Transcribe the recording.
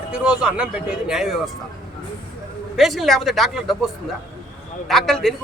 ప్రతిరోజు అన్నం పెట్టేది న్యాయ వ్యవస్థ. పేషెంట్ లేకపోతే డాక్టర్లకు డబ్బు వస్తుందా? డాక్టర్లు దేనికి?